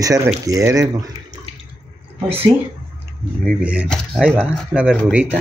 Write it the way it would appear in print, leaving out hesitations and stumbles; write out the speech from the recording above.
Se requiere. Pues sí. Muy bien. Ahí va la verdurita.